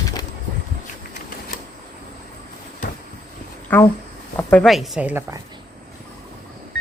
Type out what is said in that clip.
เอาไปไว้ใส่ละบาด